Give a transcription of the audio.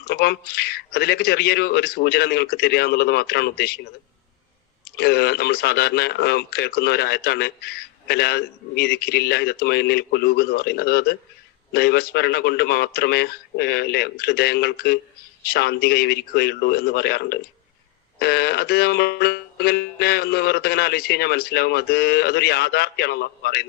അപ്പം അതിലേക്ക് ചെറിയൊരു സൂചന നിങ്ങൾക്ക് തരിക എന്നുള്ളത് മാത്രമാണ് ഉദ്ദേശിക്കുന്നത്. നമ്മൾ സാധാരണ കേൾക്കുന്ന ഒരായത്താണ് അലാ ബിദിക്രില്ലാഹി തത്മഇന്നുൽ ഖുലൂബ് എന്ന് പറയുന്നത്. അതായത് ദൈവസ്മരണ കൊണ്ട് മാത്രമേ അല്ലെ ഹൃദയങ്ങൾക്ക് ശാന്തി കൈവരിക്കുകയുള്ളൂ എന്ന് പറയാറുണ്ട്. അത് നമ്മൾ ഇങ്ങനെ ഒന്ന് വെറുതെ ഇങ്ങനെ ആലോചിച്ച് കഴിഞ്ഞാൽ മനസ്സിലാവും അതൊരു യാഥാർത്ഥ്യമാണല്ലോ പറയുന്നത്.